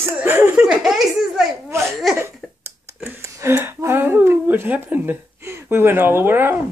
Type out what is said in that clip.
Her face is like, what? Oh, what happened? We went all around.